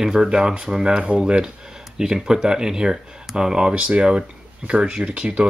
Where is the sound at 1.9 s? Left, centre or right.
Centre.